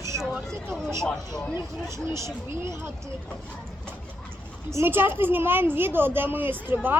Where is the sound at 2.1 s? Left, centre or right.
Right.